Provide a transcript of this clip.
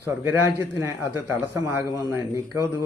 സ്വർഗരാജ്യത്തിന് അത് തടസ്സമാകുമെന്ന്.